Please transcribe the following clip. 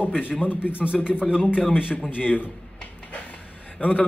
Peixe, manda o Pix, não sei o que. Eu falei, eu não quero mexer com dinheiro. Eu não quero.